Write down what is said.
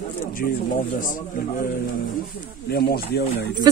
تجي la veste، les manches ديالها. في.